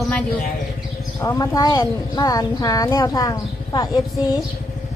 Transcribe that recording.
มาอยู่ อ๋อมาท้ายอันมาอันหาแนวทางฝาก FC.